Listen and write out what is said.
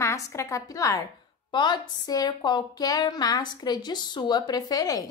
Máscara capilar. Pode ser qualquer máscara de sua preferência.